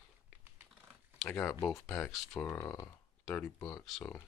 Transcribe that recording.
I got both packs for 30 bucks, so.